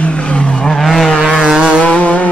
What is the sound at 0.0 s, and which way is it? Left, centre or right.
Vehicle, left.